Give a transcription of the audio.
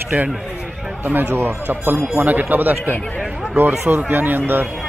Stand તમે જુઓ, ચપ્પલ મૂકવાના કેટલા બધા સ્ટેન્ડ, 150 રૂપિયાની અંદર.